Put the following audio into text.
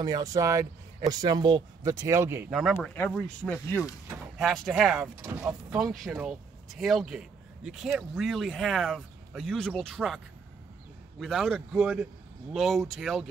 On the outside and assemble the tailgate. Now remember, every SmithUte has to have a functional tailgate. You can't really have a usable truck without a good low tailgate.